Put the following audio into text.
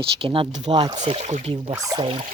На 20 кубів басейн.